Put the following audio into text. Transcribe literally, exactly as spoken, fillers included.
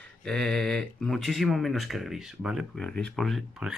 Eh, muchísimo menos que el gris, ¿vale? Porque el gris, por, por